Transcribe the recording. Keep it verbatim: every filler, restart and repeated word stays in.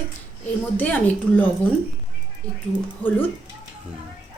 এর মধ্যে আমি একটু লবণ, একটু হলুদ।